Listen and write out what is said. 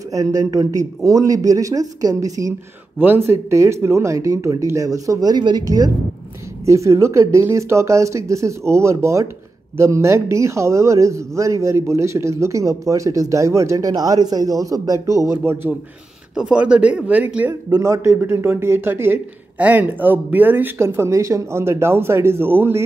And then 20. Only bearishness can be seen once it trades below 1920 levels. So very, very clear. If you look at daily stochastic, this is overbought. The MACD, however, is very, very bullish. It is looking upwards. It is divergent, and RSI is also back to overbought zone. So for the day, very clear, do not trade between 28, 38, and a bearish confirmation on the downside is only